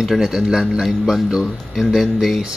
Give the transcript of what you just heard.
Internet and landline bundle, and then they